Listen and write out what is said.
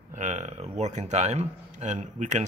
Working time, and we can